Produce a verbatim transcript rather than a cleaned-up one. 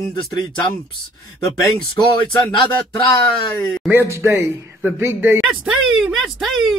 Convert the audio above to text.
Industry jumps. The bank score, it's another try. Match day, the big day. Match day, match day.